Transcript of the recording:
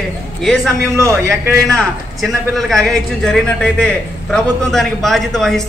ఏ సమయంలో ఎక్కడైనా చిన్నపిల్లలకి అఘాయిత్యం జరిగినట్టయితే ప్రభుత్వం దానికి బాధ్యత వహిస్తుంది.